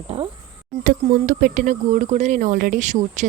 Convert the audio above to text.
ఇంతకు ముందు పెట్టిన గూడు కూడా నేను ఆల్రెడీ షూట్.